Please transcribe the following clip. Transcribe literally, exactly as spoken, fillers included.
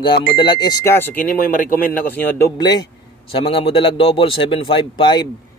Mga modalag S K, so kini mo ma-recommend nako sa inyo doble. Sa mga modalag double, seven five five.